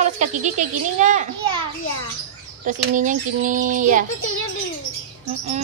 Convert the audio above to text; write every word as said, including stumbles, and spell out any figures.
Kalau sikat gigi kayak gini nggak? Iya. Iya. Terus ininya gini ya. Itu kayaknya gini. Mm-mm.